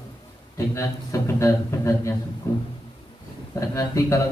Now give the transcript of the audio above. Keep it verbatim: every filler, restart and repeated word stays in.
dengan sebenar-benarnya syukur. Dan nanti kalau